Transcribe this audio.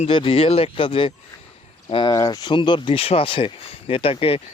যে রিয়েল একটা যে সুন্দর দৃশ্য আছে, এটাকে।